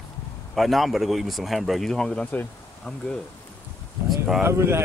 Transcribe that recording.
Right now, I'm about to go eat me some hamburger. You hungry, Dante? I'm good. I really.